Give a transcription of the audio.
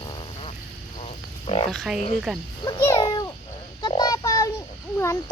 นี่ก็ไข่คือกัน เมื่อกี้กระต่ายปลาเหมือน